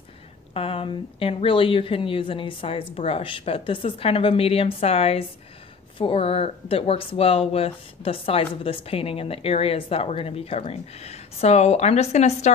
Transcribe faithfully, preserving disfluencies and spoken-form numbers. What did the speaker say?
Um, and really you can use any size brush, but this is kind of a medium size for that works well with the size of this painting and the areas that we're gonna be covering. So I'm just gonna start.